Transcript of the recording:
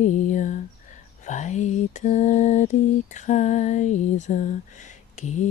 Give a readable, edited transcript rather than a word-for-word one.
Weiter die Kreise.